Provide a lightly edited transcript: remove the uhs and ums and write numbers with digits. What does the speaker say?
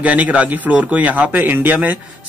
Organic रागी floor को यहाँ पे इंडिया में।